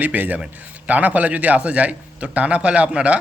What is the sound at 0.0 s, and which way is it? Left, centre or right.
A man's voice, right.